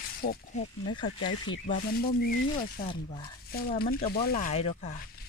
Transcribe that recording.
ฮกๆ ไม่เข้าใจผิดว่ามันบ่มีว่าซั่นว่า แต่ว่ามันก็บ่หลายดอกค่ะ